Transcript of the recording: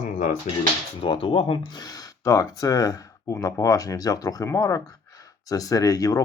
Зараз не буду акцентувати увагу. Так, це був на погашення, взяв трохи марок. Це серія Європа.